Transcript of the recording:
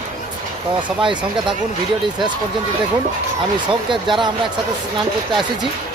তো সবাই সঙ্গে থাকুন, ভিডিওটি শেষ পর্যন্ত দেখুন। আমি সবকে যারা আমরা একসাথে স্নান করতে আসিছি।